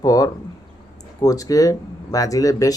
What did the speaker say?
পর কোচকে ব্রাজিলের বেশ।